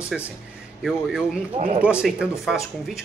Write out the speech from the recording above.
Você sim. Eu não tô aceitando fácil convite.